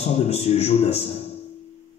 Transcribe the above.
De M. Joe Dassin.